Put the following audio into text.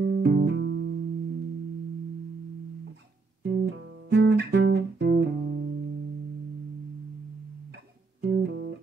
(no speech)